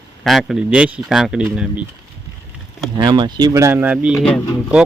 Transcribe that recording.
કાકડી, દેશી કાકડીના બી. આમાં શીબડાના બી છે.